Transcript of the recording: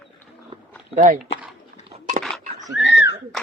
Dai.